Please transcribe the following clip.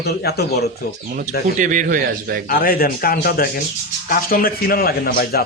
এত বড় চোখ, মনে হচ্ছে ফুটে বের হয়ে আসবে একদম। আর এই দেন কানটা দেখেন, কাস্টমার চিনান লাগে না ভাই।